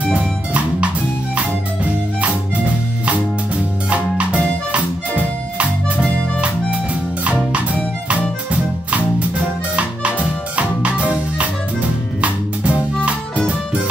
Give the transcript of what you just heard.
(no speech)